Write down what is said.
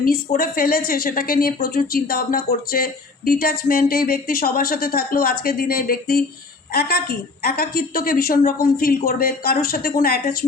Miss করে ফেলেছে, সেটাকে নিয়ে প্রচুর চিন্তাভাবনা করছে। ডিট্যাচমেন্ট, এই ব্যক্তি সবার সাথে থাকলেও আজকের দিনে এই ব্যক্তি একাকী, একাকিত্বকে ভীষণ রকম ফিল করবে, কারোর সাথে কোনো অ্যাটাচমেন্ট।